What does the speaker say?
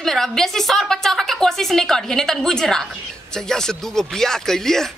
में रह, बेसी सर पर चढ़ के कोशिश नहीं करिहे, नहीं तन बुझ राख। जहिया से दूगो बियाह कैलिए।